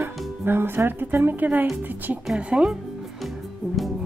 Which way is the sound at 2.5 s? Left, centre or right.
Centre.